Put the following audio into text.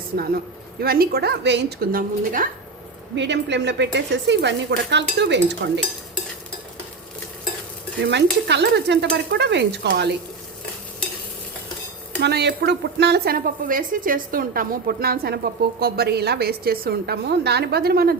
వేస్తున్నాను. ఇవన్నీ కూడా వేయించుకుందాం. ముందుగా మీడియం ఫ్లేమ్లో పెట్టేసేసి ఇవన్నీ కూడా కలుపుతూ వేయించుకోండి. ఇవి మంచి కలర్ వచ్చేంత వరకు కూడా వేయించుకోవాలి. మనం ఎప్పుడు పుట్నాల శనగపప్పు వేసి చేస్తూ ఉంటాము. పుట్నాల శనగపప్పు, కొబ్బరి ఇలా వేసి చేస్తూ ఉంటాము. దాని బదులు మనం